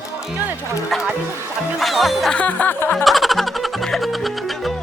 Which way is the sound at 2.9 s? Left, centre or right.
Centre.